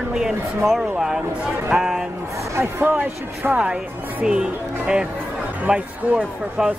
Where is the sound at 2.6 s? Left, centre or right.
Right.